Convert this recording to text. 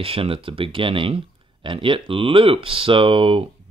At the beginning, and it loops. So